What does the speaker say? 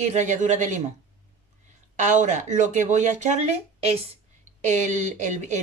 Y ralladura de limón. Ahora lo que voy a echarle es el